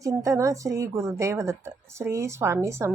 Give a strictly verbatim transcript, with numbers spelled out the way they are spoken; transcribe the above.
चिंतन Shri Gurudev Datta, Shri Swami Samarth.